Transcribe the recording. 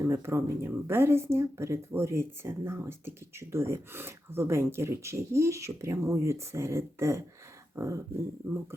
Променями березня перетворюється на ось такі чудові голубенькі ручаї, що прямують серед мокрих.